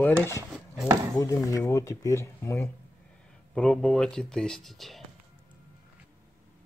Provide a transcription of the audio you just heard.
Товарищ, вот будем его теперь мы пробовать и тестить.